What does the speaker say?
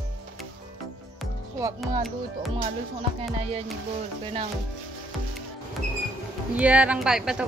Wakming alu, do·ming alu song·nakena ia nibo ripengrang. Iarang baiba.